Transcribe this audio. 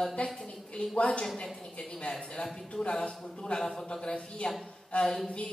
Linguaggi e tecniche diverse, la pittura, la scultura, la fotografia, il video.